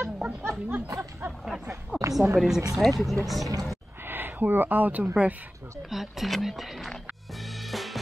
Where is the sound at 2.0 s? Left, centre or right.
Right.